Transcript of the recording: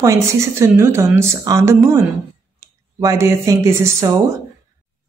0.62 newtons on the moon. Why do you think this is so?